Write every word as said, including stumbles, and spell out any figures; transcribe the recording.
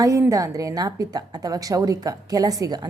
ನಾಯಿಂದ ಅಂದರೆ ನಾಪಿತ ಅಥವಾ ಕ್ಷೌರಿಕ, ಕೆಲಸಿಗ.